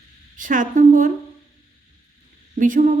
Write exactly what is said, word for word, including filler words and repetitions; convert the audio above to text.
সাত নম্বর, বিষম।